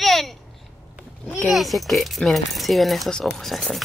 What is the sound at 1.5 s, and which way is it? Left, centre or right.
A child's voice, centre.